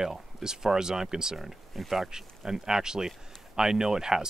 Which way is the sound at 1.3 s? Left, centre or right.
Centre.